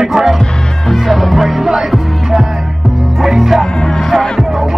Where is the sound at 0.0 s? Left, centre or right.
Centre.